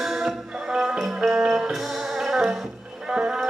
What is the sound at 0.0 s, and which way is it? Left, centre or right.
Music, centre.